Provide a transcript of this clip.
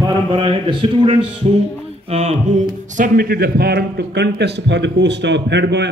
Form भरा है। The students who submitted the form to contest for the post of head boy.